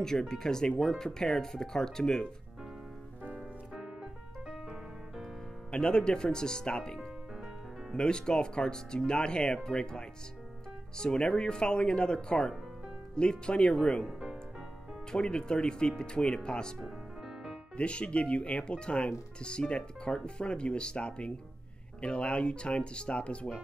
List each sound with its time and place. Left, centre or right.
0.3 s speech: centre
3.7 s piano: centre
5.7 s speech: left
15.0 s speech: centre
16.8 s music: centre
17.7 s speech: left